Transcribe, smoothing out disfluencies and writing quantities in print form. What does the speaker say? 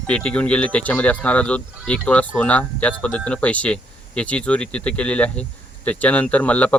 पेटी घेऊन गेले, त्याच्यामध्ये असणारा जो 1 तोळा सोना, त्याच पद्धतीनं पैसे याची चोरी तिथं केलेली आहे. त्याच्यानंतर मल्लाप्पा.